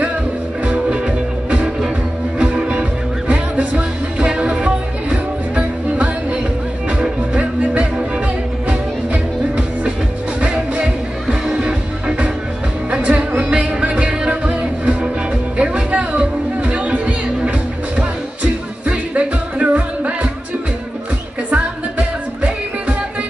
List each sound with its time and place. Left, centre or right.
0.7 s music: right
21.5 s music: right